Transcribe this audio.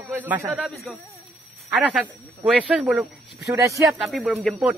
Masa ada satu kue sus belum sudah siap tapi belum jemput.